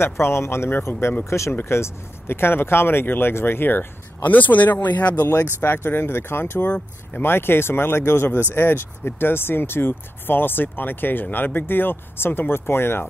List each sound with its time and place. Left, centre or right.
0.0 s speech: left
1.7 s speech: left
5.3 s speech: left